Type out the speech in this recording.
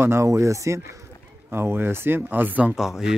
ها هو ياسين، ها هو ياسين. ها الزنقة هي.